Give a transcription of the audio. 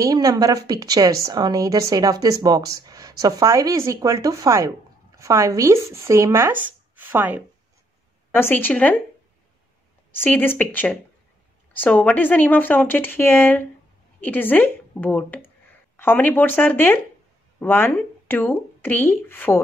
Same number of pictures on either side of this box. So 5 is equal to 5. 5 is same as 5. Now see children, see this picture. So what is the name of the object here? It is a boat. How many boats are there? 1, 2, 3, 4.